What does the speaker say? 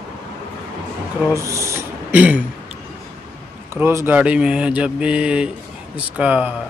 Cruise गाड़ी में जब भी इसका।